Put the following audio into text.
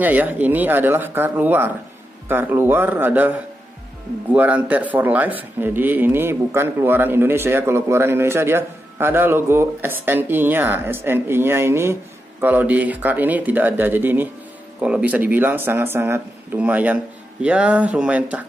Ya, ini adalah card luar. Card luar ada Guaranteed for Life. Jadi ini bukan keluaran Indonesia ya. Kalau keluaran Indonesia dia ada logo SNI-nya. SNI-nya ini kalau di card ini tidak ada. Jadi ini kalau bisa dibilang sangat-sangat lumayan ya, lumayan cakep.